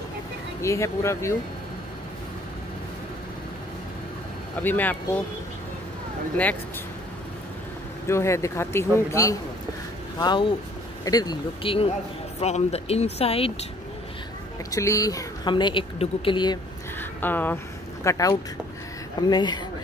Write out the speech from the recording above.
ये है पूरा व्यू। अभी मैं आपको नेक्स्ट जो है दिखाती हूँ कि how it is looking from the inside. Actually हमने एक डुगू के लिए कटआउट हमने।